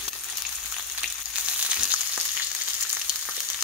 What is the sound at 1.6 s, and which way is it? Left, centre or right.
Frying, centre.